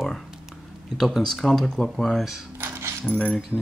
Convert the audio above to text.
It opens counterclockwise, and then you can